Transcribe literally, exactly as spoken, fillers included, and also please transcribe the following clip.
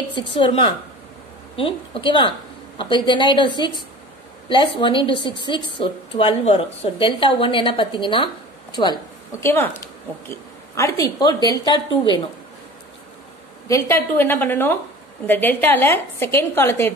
Six வருமா? ம் ஓகேவா? அப்போ இது என்ன ஆயிடும்? Six plus one into six six, so twelve வரும். So delta one என்ன பார்த்தீங்கன்னா டுவெல். ஓகேவா? ஓகே. அடுத்து இப்போ டெல்டா டூ வேணும். டெல்டா டூ என்ன பண்ணணும்? இந்த டெல்டால செகண்ட் காலத்தை.